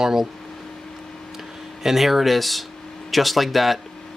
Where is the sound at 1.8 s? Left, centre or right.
Centre.